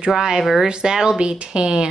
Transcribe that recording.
Drivers, that'll be tan.